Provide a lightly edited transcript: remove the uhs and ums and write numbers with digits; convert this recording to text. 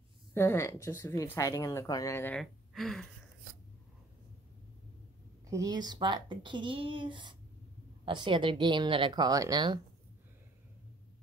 Josephine's hiding in the corner there. Could you spot the kitties? That's the other game that I call it now.